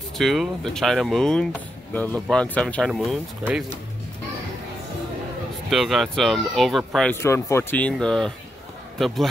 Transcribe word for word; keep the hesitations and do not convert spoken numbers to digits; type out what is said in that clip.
Too, the China Moons, the LeBron seven China Moons, crazy. Still got some overpriced Jordan fourteen, the the black.